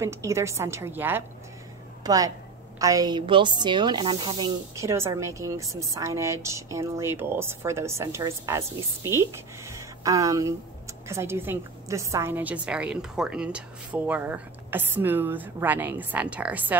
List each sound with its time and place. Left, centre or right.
0.0 s a woman's voice: centre